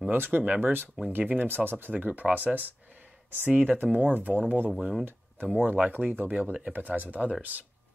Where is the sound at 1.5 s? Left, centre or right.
Right.